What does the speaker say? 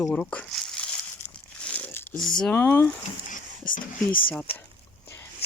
40 за 150.